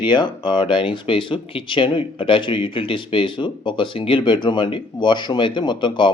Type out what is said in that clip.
Area, dining space, kitchen, attached utility space, ఒక single bedroom అండి. Washroom అయితే మొత్తం కామన్.